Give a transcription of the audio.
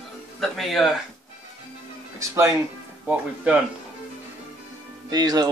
Let me explain what we've done. These little